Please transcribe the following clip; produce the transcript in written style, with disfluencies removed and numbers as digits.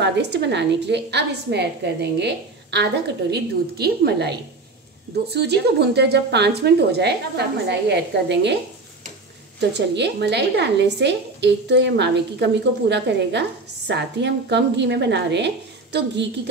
स्वादिष्ट बनाने के लिए अब इसमें ऐड कर देंगे आधा कटोरी दूध की मलाई। सूजी को भूनते हुए जब 5 मिनट हो जाए तब मलाई ऐड कर देंगे। तो चलिए, मलाई डालने से एक तो ये मावे की कमी को पूरा करेगा, साथ ही हम कम घी में बना रहे हैं तो घी की।